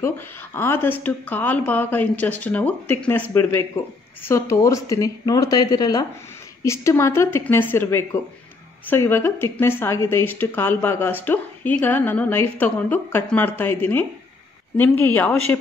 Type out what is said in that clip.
ಆದಷ್ಟು ಕಾಲು ಭಾಗ ಇಂಚಷ್ಟು ನಾವು ತಿಕ್ನೆಸ್ ಬಿಡಬೇಕು. ಸೊ ತೋರಿಸ್ತೀನಿ, ನೋಡ್ತಾ ಇದ್ದೀರಲ್ಲ, ಇಷ್ಟು ಮಾತ್ರ ತಿಕ್ನೆಸ್ ಇರಬೇಕು. ಸೊ ಇವಾಗ ತಿಕ್ನೆಸ್ ಆಗಿದೆ ಇಷ್ಟು ಕಾಲು ಭಾಗ ಅಷ್ಟು. ಈಗ ನಾನು ನೈಫ್ ತಗೊಂಡು ಕಟ್ ಮಾಡ್ತಾ ಇದ್ದೀನಿ. ನಿಮಗೆ ಯಾವ ಶೇಪ್.